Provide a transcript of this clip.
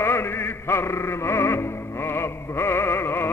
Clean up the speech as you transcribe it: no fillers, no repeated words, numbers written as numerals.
Vieni per me, bella.